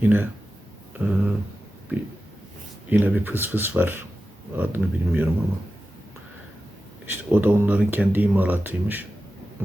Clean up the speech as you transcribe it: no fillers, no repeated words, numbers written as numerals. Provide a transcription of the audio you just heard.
Yine bir fıs fıs var. Adını bilmiyorum ama. İşte o da onların kendi imalatıymış.